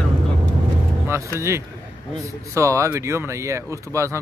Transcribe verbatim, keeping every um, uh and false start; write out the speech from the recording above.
Master जी, सुहावा video बनाई है, उस तो बाद।